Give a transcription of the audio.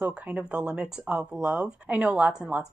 Kind of the limits of love. I know lots and lots